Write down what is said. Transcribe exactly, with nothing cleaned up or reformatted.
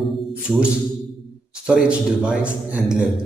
Source, storage device and level.